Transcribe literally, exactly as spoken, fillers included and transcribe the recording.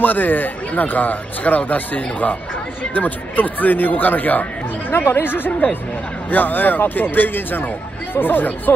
までなんか力を出していいのか、でもちょっと普通に動かなきゃ。なんか練習してるみたいですね。いやいや、経験者の動きだ。そう。